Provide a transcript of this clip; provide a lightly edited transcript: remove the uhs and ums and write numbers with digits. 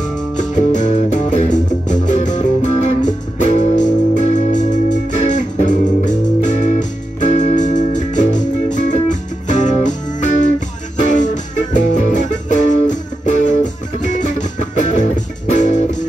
(no speech)